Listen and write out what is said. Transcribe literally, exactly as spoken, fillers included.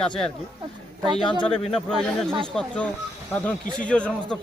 আছে আর কি। তাই এই অঞ্চলে বিভিন্ন প্রয়োজনীয় জিনিসপত্র বা ধরুন কৃষিজ সমস্ত।